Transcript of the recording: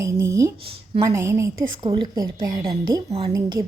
అయినాయి. మా నయన్ అయితే స్కూల్కి వెళ్ళిపోయాడండి. మార్నింగే.